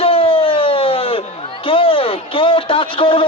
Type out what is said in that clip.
কে কে touch করবে?